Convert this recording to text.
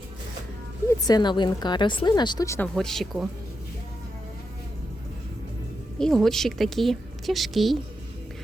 І це новинка, рослина штучна в горщику. І горщик такий тяжкий.